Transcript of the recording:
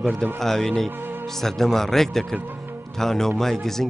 بەردەم ئاوێنەی سەردەما ڕێک دەکرد تا نۆمای گزنگ.